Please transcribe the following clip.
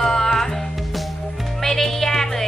ไม่ได้แยกเลย